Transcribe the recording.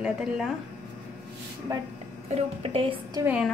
നല്ലതല്ല, ബട്ട് ഒരു ഉപ്പ് ടേസ്റ്റ് വേണം.